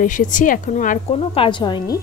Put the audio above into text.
এসেছি, এখনও আর কোনো কাজ হয়নি।